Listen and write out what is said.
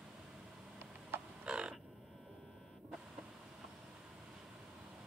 (no speech)